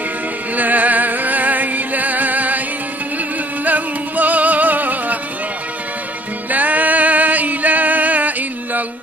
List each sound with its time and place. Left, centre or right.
0.6 s music: right
3.6 s music: right
6.5 s music: right